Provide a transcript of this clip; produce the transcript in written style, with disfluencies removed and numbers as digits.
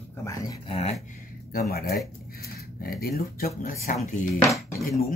Các bạn nhé. Đấy, ngâm ở đấy. Đấy, đến lúc chốc nữa xong thì những cái núm.